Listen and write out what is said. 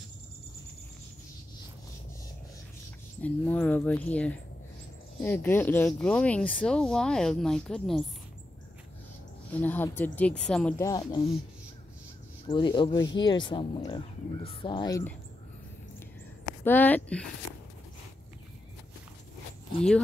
And more over here. They're growing so wild, my goodness. Gonna have to dig some of that and put it over here somewhere on the side. But you